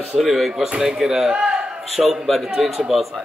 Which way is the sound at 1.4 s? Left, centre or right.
Right.